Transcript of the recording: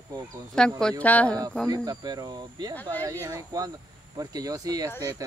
Sancochadas la comen. Frita, pero bien, para ahí de vez en cuando. Porque yo sí,